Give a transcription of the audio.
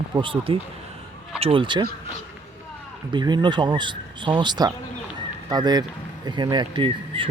প্রস্তুতি চলছে। বিভিন্ন সংস্থা তাদের এখানে একটি।